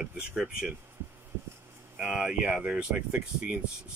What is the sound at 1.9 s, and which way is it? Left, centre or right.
Speech, centre.